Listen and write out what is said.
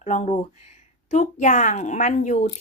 ลองดู ทุกอย่างมันอยู่